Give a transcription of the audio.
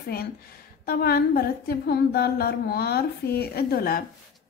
فين. طبعا برتبهم dans l'armoire في الدولاب.